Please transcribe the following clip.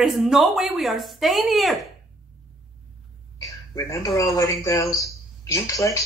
Is no way we are staying here. Remember our wedding vows? You pledged.